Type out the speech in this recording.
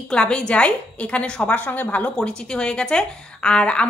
ক্লাবেই যাই, এখানে সবার সঙ্গে ভালো পরিচিতি হয়ে গেছে। আর।